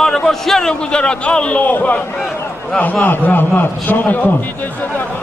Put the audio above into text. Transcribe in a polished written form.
Шерм гузарад. Аллоҳу акбар. Раҳмат, раҳмат. Шоматон.